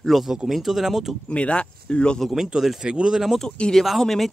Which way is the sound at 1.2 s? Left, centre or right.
Left.